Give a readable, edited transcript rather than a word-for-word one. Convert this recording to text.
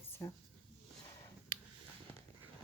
Все.